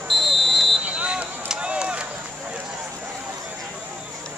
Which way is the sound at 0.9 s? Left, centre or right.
Right.